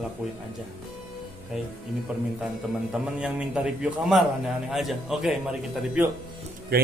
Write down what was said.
Lakuin aja. Oke, ini permintaan teman-teman yang minta review kamar aneh-aneh aja. Oke, mari kita review.